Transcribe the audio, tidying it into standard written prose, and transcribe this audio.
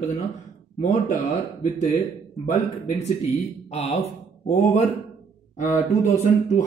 Mortar with bulk density of over 2200.